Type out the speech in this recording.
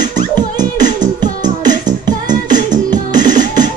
Waiting for this magic moment.